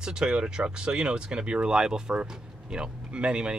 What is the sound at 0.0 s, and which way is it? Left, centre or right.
Speech, centre.